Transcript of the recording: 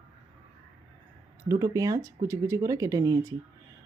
দুটো পেঁয়াজ কুচি কুচি করে কেটে নিয়েছি।